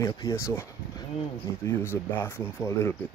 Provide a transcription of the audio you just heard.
Up here, so need to use the bathroom for a little bit.